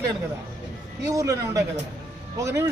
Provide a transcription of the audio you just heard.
లేను కదా, ఈ ఊర్లోనే ఉండా కదా. ఒక నిమిషం.